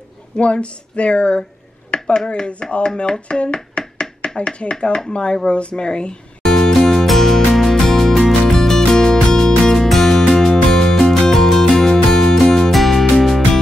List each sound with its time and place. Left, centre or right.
0.4 s speech: left
3.0 s a sound: left
4.4 s speech: left
6.4 s music: centre
7.7 s music: centre
8.0 s music: centre
9.8 s music: centre